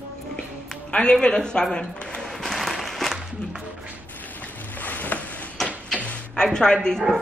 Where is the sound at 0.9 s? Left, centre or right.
Centre.